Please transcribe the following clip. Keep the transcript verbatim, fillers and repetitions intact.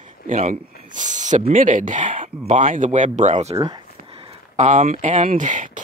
you know, submitted by the web browser, um, and